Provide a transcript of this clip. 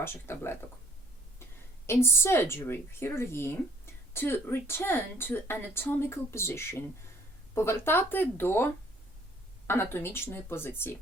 Ваших таблеток. In surgery, в хірургії, to return to anatomical position, повертати до анатомічної позиції.